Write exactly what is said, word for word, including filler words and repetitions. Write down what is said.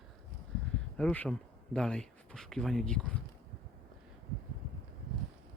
Ruszam dalej w poszukiwaniu dzików.